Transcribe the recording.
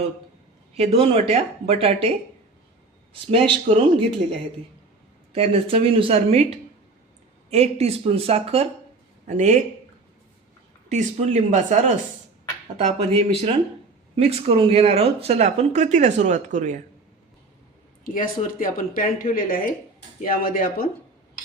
हे 2 वाट्या बटाटे स्मॅश करून घेतलेले आहेत. त्यानंतर चवीनुसार मीठ, 1 टीस्पून साखर आणि 1 टीस्पून लिंबाचा रस. आता आपण हे मिश्रण मिक्स करून घेणार आहोत. चला, आपण कृतीला सुरुवात करूया. गॅसवरती आपण पॅन ठेवलेलं आहे. यामध्ये आपण